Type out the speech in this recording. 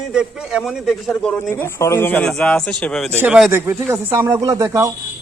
দেখবে, এমনই দেখি স্যার গরু নিবে। সরজমিনে যা আছে সেভাবে দেখবে। সেভাবে দেখবে, ঠিক আছে। চামড়াগুলো দেখাও।